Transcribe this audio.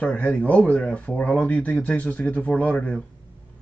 Start heading over there at 4. How long do you think it takes us to get to Fort Lauderdale?